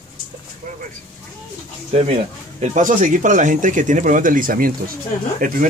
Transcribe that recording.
Entonces mira, el paso a seguir para la gente que tiene problemas de deslizamientos. El primer